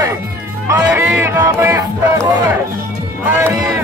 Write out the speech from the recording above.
Марина, мы с тобой! Марина!